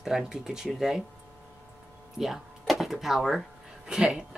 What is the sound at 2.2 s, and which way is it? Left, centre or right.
A woman's voice, centre.